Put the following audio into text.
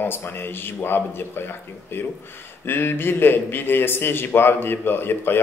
معناها يجيبوا عبد يبقى يحكي وغيره. ال bile لا، ال bile هي سي يجيبوا عبد يبقى.